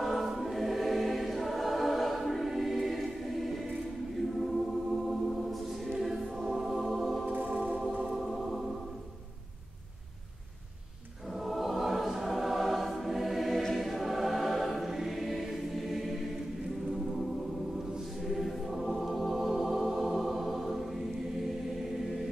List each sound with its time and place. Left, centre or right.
0.0 s choir: centre
7.3 s music: right
8.2 s music: centre
11.3 s choir: centre